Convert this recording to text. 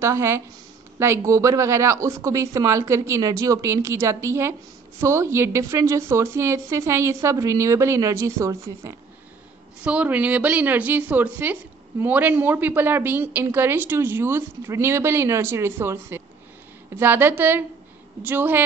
है, लाइक गोबर वगैरह, उसको भी इस्तेमाल करके एनर्जी ऑब्टेन की जाती है। सो ये डिफरेंट जो सोर्सेज हैं, ये सब renewable energy sources हैं। So renewable energy sources, more and more people are being encouraged to use renewable energy resources. ज़्यादातर जो है।